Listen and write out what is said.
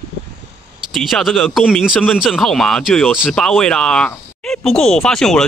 底下这个公民身份证号码就有18位啦。不过我发现我的。